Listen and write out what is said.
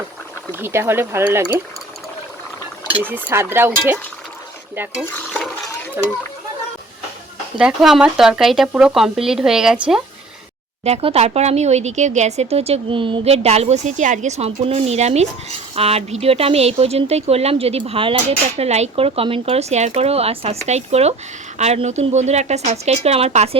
ঘিটা হলে ভালো লাগে, বেশি স্বাদটা উঠে। দেখো দেখো আমার তরকারিটা পুরো কমপ্লিট হয়ে গেছে। দেখো তারপর আমি ওইদিকে গ্যাসে তো হচ্ছে মুগের ডাল বসিয়েছি, আজকে সম্পূর্ণ নিরামিষ। আর ভিডিওটা আমি এই পর্যন্তই করলাম। যদি ভালো লাগে তো একটা লাইক করো, কমেন্ট করো, শেয়ার করো আর সাবস্ক্রাইব করো। আর নতুন বন্ধুরা একটা সাবস্ক্রাইব করো আমার পাশে।